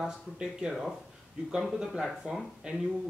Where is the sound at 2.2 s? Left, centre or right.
Centre.